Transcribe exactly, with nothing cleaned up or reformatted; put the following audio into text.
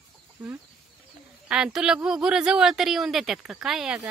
हं? आणि तुला गु गुरं जवळ तरी येऊन देतात का काय अगं?